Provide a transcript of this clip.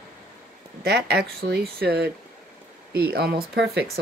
That actually should be almost perfect. So